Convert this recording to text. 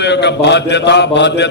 యొక్క బాధ్యత.